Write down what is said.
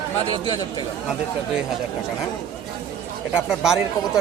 মাদিরা 2000 টাকা। মাদিরটা 2000 টাকা না? এটা আপনার বাড়ির কবুতর?